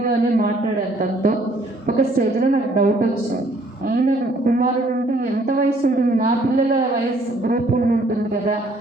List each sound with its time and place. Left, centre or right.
0.0 s a man's voice: right
1.9 s a woman's voice: right
3.9 s a woman's voice: right
7.4 s a woman's voice: right